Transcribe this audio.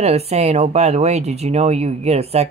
Of saying, oh, by the way, did you know you could get a second